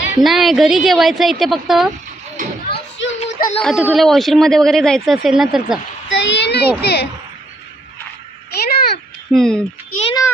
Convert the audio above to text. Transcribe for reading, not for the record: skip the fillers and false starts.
नाही, घरी जेवायचं इथे फक्त. आता तुला वॉशरूममध्ये वगैरे जायचं असेल ना तर जा. ये ना इथे, ये ना. ये ना.